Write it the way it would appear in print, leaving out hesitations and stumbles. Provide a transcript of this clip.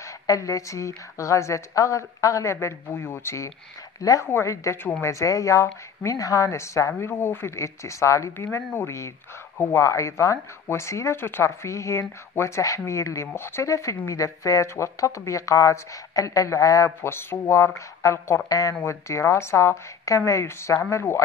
التي غزت أغلب البيوت. له عدة مزايا، منها نستعمله في الاتصال بمن نريد. هو أيضا وسيلة ترفيه وتحميل لمختلف الملفات والتطبيقات، الألعاب والصور، القرآن والدراسة، كما يستعمل.